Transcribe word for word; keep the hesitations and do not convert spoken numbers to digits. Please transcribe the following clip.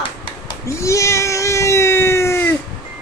ইয়ে।